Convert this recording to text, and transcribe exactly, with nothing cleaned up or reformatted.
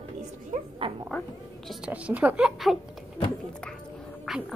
Please here. I'm more. Just to let you know, I do the movies, guys. I'm